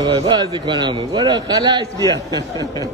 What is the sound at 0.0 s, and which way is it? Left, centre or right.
A man's voice, right.